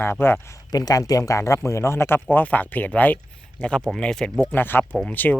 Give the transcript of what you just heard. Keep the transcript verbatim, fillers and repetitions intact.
เพื่อเป็นการเตรียมการรับมือเนาะนะครับก็ฝากเพจไว้นะครับผมใน Facebook นะครับผมชื่อ